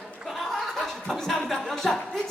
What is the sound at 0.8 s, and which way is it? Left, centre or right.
Music, centre.